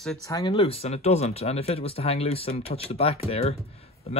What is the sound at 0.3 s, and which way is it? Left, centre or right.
Speech, centre.